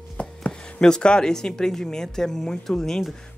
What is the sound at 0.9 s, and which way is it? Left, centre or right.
Speech, centre.